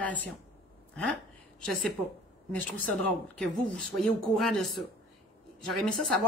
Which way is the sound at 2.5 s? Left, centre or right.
Centre.